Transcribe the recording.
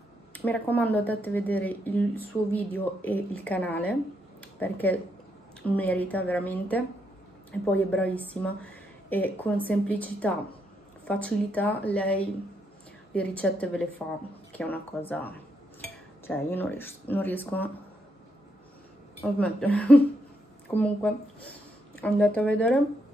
Mi raccomando, andate a vedere il suo video e il canale perché merita veramente, e poi è bravissima e con semplicità, facilità lei le ricette ve le fa, che è una cosa, cioè io non riesco a smettere. Comunque andate a vedere.